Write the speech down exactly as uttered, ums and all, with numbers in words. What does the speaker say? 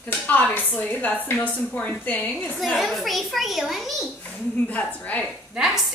Because obviously that's the most important thing. Is Gluten free for you and me. That's right. Next.